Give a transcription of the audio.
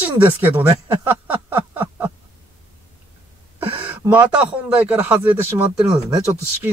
いんですけどね。また本題から外れてしまってるのでね、ちょっと仕切